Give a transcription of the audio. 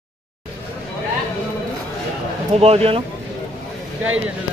શું ભાવ થયો?